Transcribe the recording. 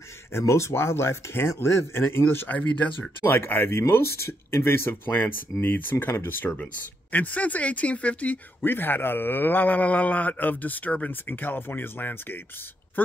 And most wildlife can't live in an English ivy desert. Like ivy, most invasive plants need some kind of disturbance. And since 1850, we've had a lot of disturbance in California's landscapes. For